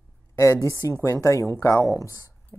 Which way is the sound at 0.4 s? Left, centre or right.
Left.